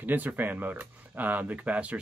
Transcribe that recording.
Condenser fan motor. The capacitors